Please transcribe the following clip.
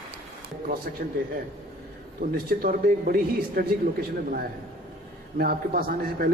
Cross section पे है, तो निश्चित तौर पे एक बड़ी ही स्ट्रेटेजिक लोकेशन में बनाया है। मैं आपके पास आने से पहले।